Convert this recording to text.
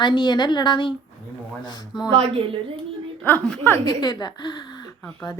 അനിയനല്ലടാ നീ. മോൻ. വകയില്ല. അപ്പൊ.